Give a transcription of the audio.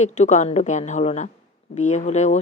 একটু কাণ্ড জ্ঞান হলো না। বিয়ে হলে ও।